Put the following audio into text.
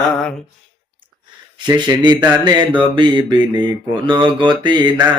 শেষ নিদানে নবী বিনে কোনো গতি।